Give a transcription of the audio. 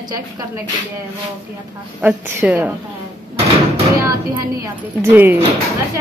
Check करने के लिए वो किया था। अच्छा। क्या होता है, आती है नहीं आती। जी। वैसे।